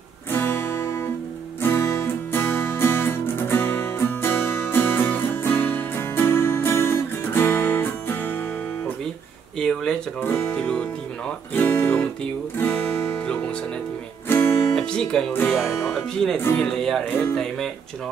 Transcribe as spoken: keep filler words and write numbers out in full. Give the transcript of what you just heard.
ဟုတ်ပြီ။ A ကိုလည်းကျွန်တော်တို့ဒီလိုတီးမနော်။ A ဒီလိုမတီးဘူး၊ ဒီလိုပုံစံနဲ့တီးမယ်။ အပြည့်ကန်လို့လည်းရတယ်နော်၊ အပြည့်နဲ့တီးရင်လည်းရတယ်။ ဒါပေမဲ့ကျွန်တော်